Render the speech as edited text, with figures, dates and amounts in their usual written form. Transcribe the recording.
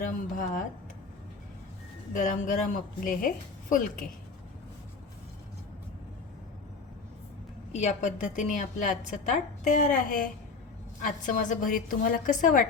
गरम भात, गरम गरम आपले हे फुलके. या पद्धतीने आपलं आजचं ताट तयार आहे. आजचं माझं भरीत तुम्हाला कसं वाटलं?